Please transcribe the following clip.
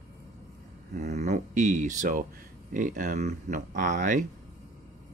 No E, so A M, no I.